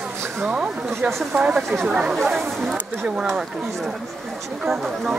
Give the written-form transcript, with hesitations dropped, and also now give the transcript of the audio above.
No, protože já jsem právě taky říkala, protože ona taky, že jo. No.